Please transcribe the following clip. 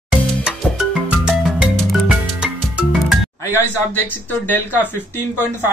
Hi guys, आप देख सकते हो डेल का 15.5।